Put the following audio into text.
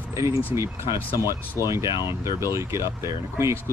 Anything's gonna be kind of somewhat slowing down their ability to get up there. And a queen exclusive.